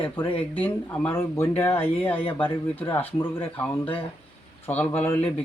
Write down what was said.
এরপরে একদিন আমার ওই বোনটা আইয়ে আইয়া বাড়ির ভিতরে আসমুরো করে খাওয়ান দেয়। সকালবেলা হইলে।